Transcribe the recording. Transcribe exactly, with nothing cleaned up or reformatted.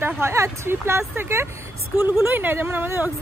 হয়। আর three plus থেকে স্কুলগুলোই নেয়, যেমন আমাদের।